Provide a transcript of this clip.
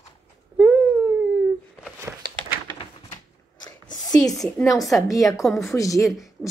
Cici não sabia como fugir.